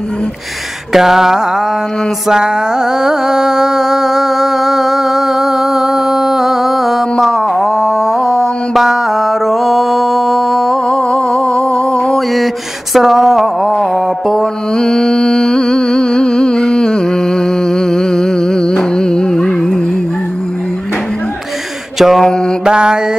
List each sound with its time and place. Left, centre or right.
0.9 s a sound: centre
2.2 s music: centre
12.9 s music: centre
14.8 s music: centre
21.9 s mantra: centre
22.7 s mantra: centre